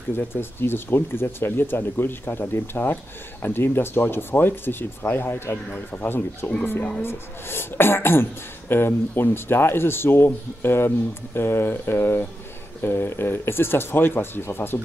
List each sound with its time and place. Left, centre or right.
0.2 s speech: left